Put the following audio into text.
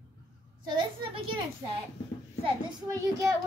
So this is a beginner set. So this is what you get.